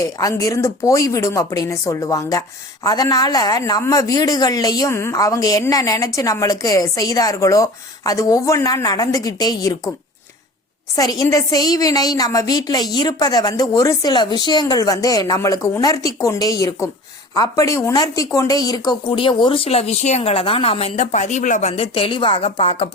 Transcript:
அங்கிருந்து போய்விடும் அப்படின்னு சொல்லுவாங்க. அதனால நம்ம வீடுகள்லையும் அவங்க என்ன நினைச்சு நம்மளுக்கு செய்தார்களோ அது ஒவ்வொன்றா நடந்துகிட்டே இருக்கும். சரி, இந்த செய்வினை நம்ம வீட்டில் இருப்பதை வந்து ஒரு சில விஷயங்கள் வந்து நம்மளுக்கு உணர்த்தி கொண்டே இருக்கும். அப்படி உணர்த்தி கொண்டே இருக்கக்கூடிய ஒரு சில விஷயங்களை தான் நாம இந்த பதிவுல வந்து தெளிவாக பார்க்க.